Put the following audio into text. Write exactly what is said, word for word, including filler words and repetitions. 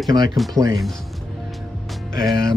And I complained. And